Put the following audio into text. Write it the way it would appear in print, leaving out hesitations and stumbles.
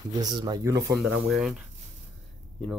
This is my uniform that I'm wearing.